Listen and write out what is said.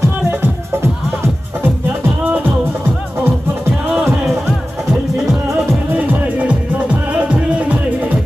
अरे तुम क्या जानो मोहब्बत क्या है, दिल की महफिल यही तो महफिल यही।